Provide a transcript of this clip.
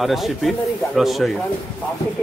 RSCP Rajshahi.